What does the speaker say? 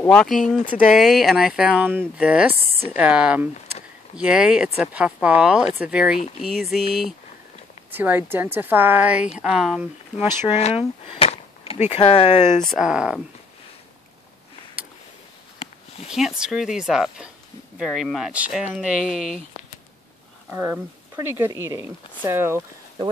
Walking today and I found this. Yay, it's a puffball. It's a very easy to identify mushroom because you can't screw these up very much and they are pretty good eating. So the